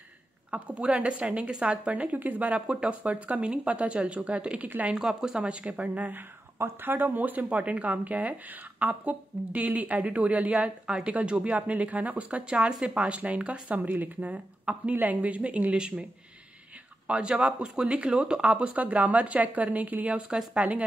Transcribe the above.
आपको पूरा अंडरस्टैंडिंग के साथ पढ़ना है, क्योंकि इस बार आपको टफ वर्ड्स का मीनिंग पता चल चुका है, तो एक एक लाइन को आपको समझ के पढ़ना है। और थर्ड और मोस्ट इंपॉर्टेंट काम क्या है, आपको डेली एडिटोरियल या आर्टिकल जो भी आपने लिखा है ना, उसका 4 से 5 लाइन का समरी लिखना है अपनी लैंग्वेज में, इंग्लिश में। और जब आप उसको लिख लो तो आप उसका ग्रामर चेक करने के लिए, उसका स्पेलिंग।